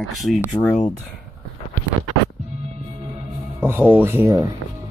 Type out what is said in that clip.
Actually drilled a hole here.